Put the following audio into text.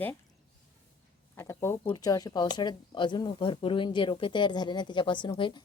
आता पाहू पुढच्या वर्षी पावसाळ्यात अजून भरपूर होईल. जे रोपे तयार झाले ना त्याच्यापासून होईल.